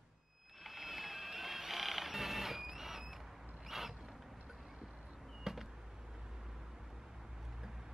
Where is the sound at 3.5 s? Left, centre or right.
Centre.